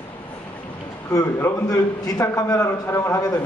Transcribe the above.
여러분들 디지털 카메라로 촬영을 하게 되면.